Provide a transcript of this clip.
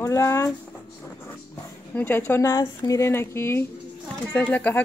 Hola, muchachonas, miren aquí. Esta es la caja.